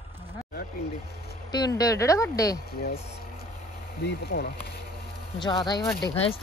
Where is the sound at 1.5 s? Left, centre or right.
Centre.